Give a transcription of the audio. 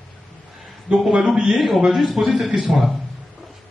Donc on va l'oublier, on va juste poser cette question-là.